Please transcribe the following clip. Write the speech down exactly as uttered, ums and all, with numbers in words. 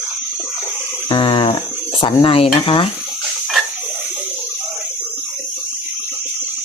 สันในนะคะ